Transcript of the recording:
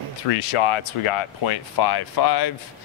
Three shots, we got 0.55.